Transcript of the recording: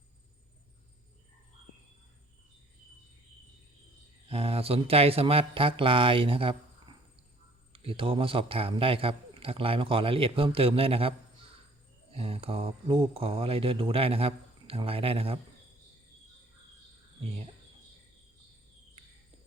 สนใจสามารถทักไลน์นะครับ หรือโทรมาสอบถามได้ครับ ทักไลน์มาขอรายละเอียดเพิ่มเติมได้นะครับ ขอรูปขออะไรเดินดูได้นะครับ ทางไลน์ได้นะครับ นี่